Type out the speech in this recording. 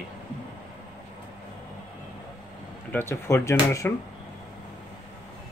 এটা হচ্ছে fourth generation.